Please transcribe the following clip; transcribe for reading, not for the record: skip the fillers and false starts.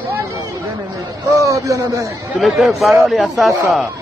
Oh, bien-aimé. Tulete parole ya sasa.